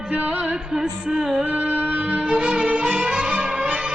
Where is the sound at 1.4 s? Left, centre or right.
Right.